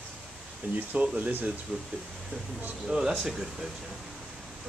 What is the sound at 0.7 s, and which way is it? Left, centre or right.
Speech, right.